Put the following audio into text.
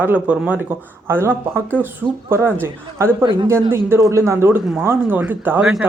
காரில் போகிற மாதிரி இருக்கும். அதெல்லாம் பார்க்க சூப்பராக இருந்துச்சு. அதுக்கப்புறம் இங்கேருந்து இந்த ரோட்லேருந்து அந்த ரோடுக்கு மானுங்க வந்து தாவி.